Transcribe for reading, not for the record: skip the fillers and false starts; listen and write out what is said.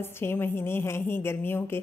6 महीने हैं ही गर्मियों के।